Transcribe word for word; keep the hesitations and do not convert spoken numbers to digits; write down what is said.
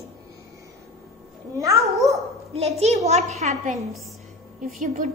Now let's see what happens if you put.